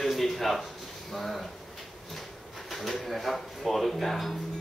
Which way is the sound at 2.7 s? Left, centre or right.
Centre.